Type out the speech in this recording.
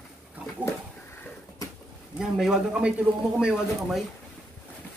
Ako. Yan, may wagang kamay. Tulungan mo ko, may wagang kamay.